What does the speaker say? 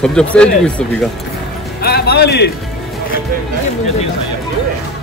점점 세지고 있어, 비가. 아, 마말리. 이게 문제다.